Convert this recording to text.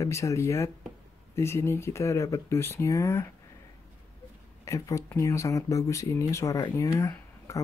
Kita bisa lihat di sini kita dapat dusnya, effortnya yang sangat bagus ini suaranya.